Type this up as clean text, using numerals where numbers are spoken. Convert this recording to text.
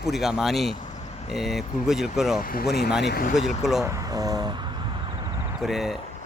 뿌리가 많이 굵어질 거로, 구근이 많이 굵어질 걸로 그래.